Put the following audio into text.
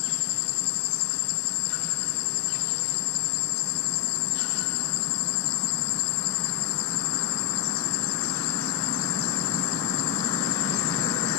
(no speech)